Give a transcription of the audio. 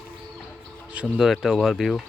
সুন্দর একটা ওভারভিউ।